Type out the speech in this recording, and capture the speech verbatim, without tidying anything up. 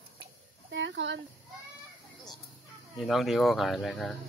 แต่เขา นี่น้องดีโอขายอะไรคะ